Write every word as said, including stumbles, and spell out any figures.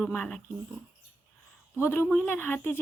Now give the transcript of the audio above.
মালা কিনব। ভদ্রমহিলার হাতে।